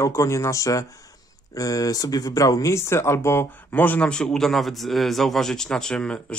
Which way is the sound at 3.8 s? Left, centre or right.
Left.